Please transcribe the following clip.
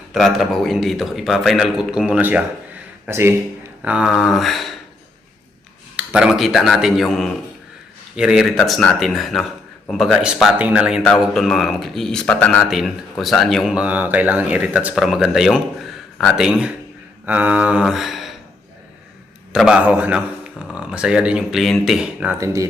Tratrabahuin dito. Ipa-final coat ko muna siya kasi para makita natin yung i-retouch natin, no? Kumbaga spotting na lang yung tawag doon, mga kamukil. I-spatan natin kung saan yung mga kailangan i-retouch para maganda yung ating trabaho, no? Masaya din yung kliyente natin dito.